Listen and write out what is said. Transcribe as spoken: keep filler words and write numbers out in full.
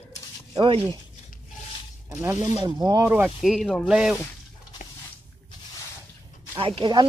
Oye, ganándome el moro aquí, don Leo. Hay que ganar.